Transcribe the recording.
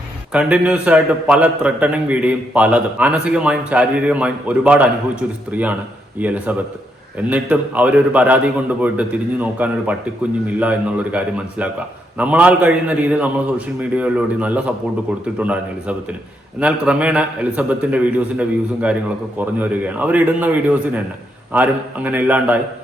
Continuous ആയിട്ട് പല threatening വീഡിയോയും പലതും മാനസികമായും ശാരീരികമായും ഒരുപാട് അനുഭവിച്ച ഒരു സ്ത്രീയാണ് ഈ എലിസബത്ത്. എന്നിട്ടും അവരൊരു പരാതി കൊണ്ടുപോയിട്ട് തിരിഞ്ഞു നോക്കാനൊരു പട്ടിക്കുഞ്ഞുമില്ല എന്നുള്ളൊരു കാര്യം മനസ്സിലാക്കുക. നമ്മളാൽ കഴിയുന്ന രീതിയിൽ നമ്മൾ സോഷ്യൽ മീഡിയയിലൂടെ നല്ല സപ്പോർട്ട് കൊടുത്തിട്ടുണ്ടായിരുന്നു എലിസബത്തിന്. എന്നാൽ ക്രമേണ എലിസബത്തിന്റെ വീഡിയോസിന്റെ വ്യൂസും കാര്യങ്ങളൊക്കെ കുറഞ്ഞു വരികയാണ്. അവരിടുന്ന വീഡിയോസിന് തന്നെ ആരും അങ്ങനെ ഇല്ലാണ്ടായി.